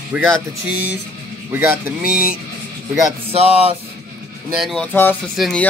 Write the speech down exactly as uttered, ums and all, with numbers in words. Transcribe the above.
We got the cheese, we got the meat, we got the sauce, and then we'll toss this in the